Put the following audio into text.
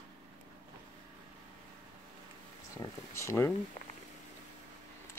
So we've got the saloon.